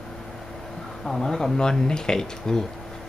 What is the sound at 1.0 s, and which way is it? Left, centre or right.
Speech, centre.